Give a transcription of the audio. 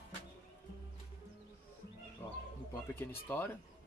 Ó, uma pequena história.